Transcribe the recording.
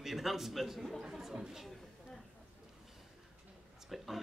The announcement. It's a bit.